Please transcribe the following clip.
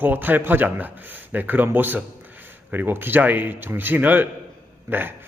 타협하지 않는 그런 모습, 그리고 기자의 정신을.